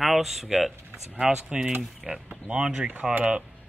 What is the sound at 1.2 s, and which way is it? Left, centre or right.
Speech, right.